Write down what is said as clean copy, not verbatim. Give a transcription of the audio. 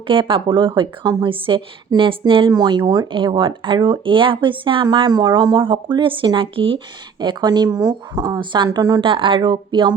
পাবলৈ সক্ষম হৈছে নেশ্যনেল ময়ূৰ এৱাৰ্ড। আৰু এয়া হৈছে আমাৰ মৰমৰ সকলোৰে চিনাকি এখনি মুখ, শান্তনু দা আৰু প্ৰিয়ম।